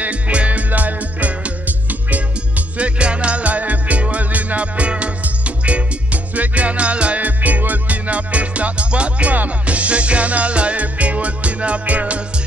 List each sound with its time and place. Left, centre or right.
0.0 s music: right